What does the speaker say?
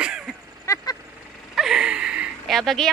Ya, bagi yang